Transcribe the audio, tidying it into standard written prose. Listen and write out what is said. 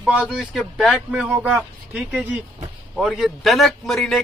बाजू इसके बैक में होगा, ठीक है जी। और ये दनक मरीने।